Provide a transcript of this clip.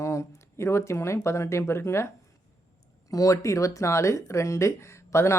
23ஐயும் 18ஐயும் பெருக்குங்க. 3 8 24, 2 14.